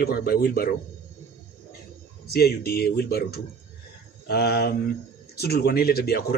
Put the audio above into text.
Alikuwa amebuy wheelbarrow, si ya UDA, wheelbarrow tu. So tulikuwa na ile tabia ya.